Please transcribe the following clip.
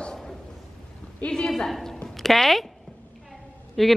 Easy as that. Okay. You're going